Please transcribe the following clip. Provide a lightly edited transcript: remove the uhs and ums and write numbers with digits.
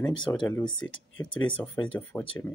Menim sɛ ɔda Lucid. If today is your first day of watching me,